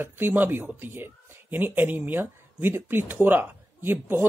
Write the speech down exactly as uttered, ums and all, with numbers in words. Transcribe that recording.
रक्तिमा भी होती है, यानी एनीमिया विद प्लिथोरा, ये बहुत।